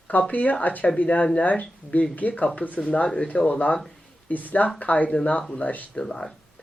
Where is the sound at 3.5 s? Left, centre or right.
Left.